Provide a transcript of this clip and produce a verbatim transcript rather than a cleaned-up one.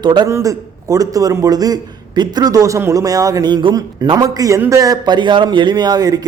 தொடர்ந்து கொடுத்து வரும் பொழுது பித்ரு தோஷம் முழுமையாக நீங்கும். நமக்கு எந்த பரிகாரம் எளிமையாக இருக்கிறது?